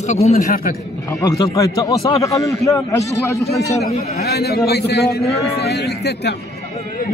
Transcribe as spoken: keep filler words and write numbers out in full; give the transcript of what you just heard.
حقهم من حقك. حقك تلقى وصافي قال الكلام عجبك ما عجبك لا يسأل عليك. أنا بغيت يسهل عليك تتا.